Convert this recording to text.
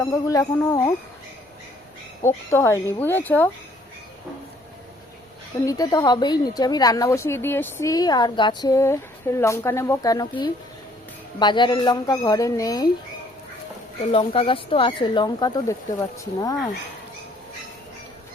লঙ্কাগুলো এখনও পোক্ত হয়নি, বুঝেছো? তো নিতে তো হবেই। নিচে আমি রান্না বসিয়ে দিয়ে এসেছি, আর গাছে লঙ্কা নেবো, কেন কি বাজারের লঙ্কা ঘরে নেই। তো লঙ্কা গাছ তো আছে, লঙ্কা তো দেখতে পাচ্ছি না।